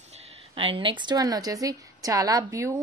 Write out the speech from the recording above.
And next one వచ్చేసి చాలా.